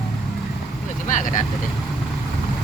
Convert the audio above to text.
มื้อสิมากระดัดไปเด้